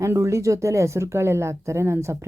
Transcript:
And ಹುಳ್ಳಿ ಜೊತೆಲಿ ಹೆಸರು ಕಾಳೆಲ್ಲ ಹಾಕ್ತಾರೆ. ನಾನು ಸಪ್ರೇಟ್.